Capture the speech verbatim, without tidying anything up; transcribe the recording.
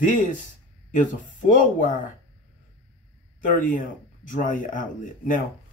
This is a four wire thirty amp dryer outlet. Now,